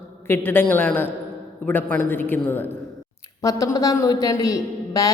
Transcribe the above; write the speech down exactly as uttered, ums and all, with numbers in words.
കെട്ടിടങ്ങളാണ് ഇവിടെ പണിതിരിക്കുന്നത്. പത്തൊമ്പതാം നൂറ്റാണ്ടിൽ.